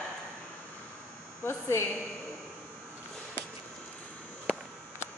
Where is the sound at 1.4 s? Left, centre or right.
Left.